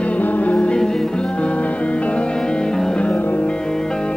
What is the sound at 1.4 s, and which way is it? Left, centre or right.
Music, left.